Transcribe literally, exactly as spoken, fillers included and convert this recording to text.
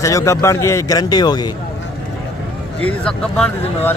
जो गब्बन की गारंटी होगी। जी, गब्बन की जिम्मेवारी।